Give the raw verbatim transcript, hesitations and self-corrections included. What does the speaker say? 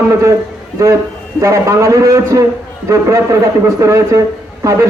যে যে যারা বাঙালি রয়েছে, যে বৃহত্তর জাতিগোষ্ঠী রয়েছে, তাদের।